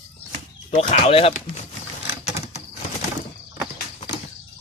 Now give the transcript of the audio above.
ตัวขาวเลยครับ